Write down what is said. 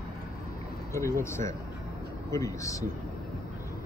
Buddy, what's that? What do you see?